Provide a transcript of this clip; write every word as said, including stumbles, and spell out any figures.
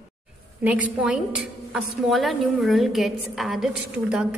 Next point, a smaller numeral gets added to the